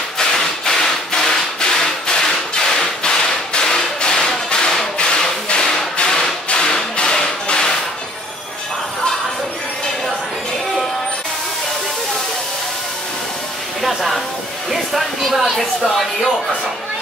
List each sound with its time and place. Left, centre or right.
0.2 s whip: centre
4.9 s music: left
13.8 s a sound: centre